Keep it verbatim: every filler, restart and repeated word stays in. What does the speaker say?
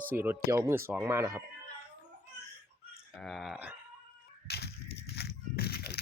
ซื้อรถเกี่ยวมือสองมานะครับ อ่า